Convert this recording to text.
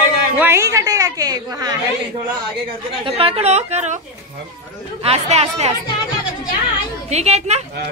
वही कटेगा केक वहाँ है। थोड़ा आगे करते ना। तो पकड़ो, करो आस्ते आस्ते आस्ते। ठीक है इतना।